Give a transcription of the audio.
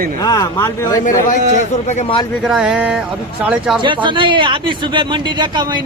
हाँ, माल भी. अरे मेरे भाई, 600 रुपए के माल बिक रहे हैं अभी, 450. 600 नहीं, अभी सुबह मंडी देखा मैंने.